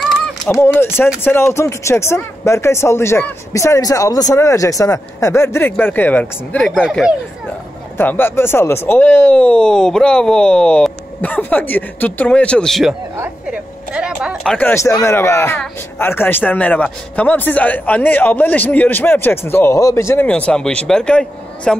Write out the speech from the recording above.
Ama onu sen altını tutacaksın. Berkay sallayacak. Bir saniye, bir saniye. Abla sana verecek sana. Ha, ver direkt Berkay'a ver kızım. Direkt Berkay'a. Tamam, sallasın. Oo, bravo. Bak tutturmaya çalışıyor. Aferin. Merhaba. Arkadaşlar merhaba. Arkadaşlar merhaba. Tamam, siz anne ablayla şimdi yarışma yapacaksınız. Oho, beceremiyorsun sen bu işi Berkay. Sen